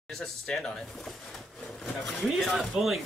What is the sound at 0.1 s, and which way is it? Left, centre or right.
Speech, centre.